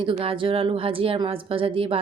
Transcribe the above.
কিন্তু গাজর আলু ভাজি আর মাছ ভাজা দিয়ে।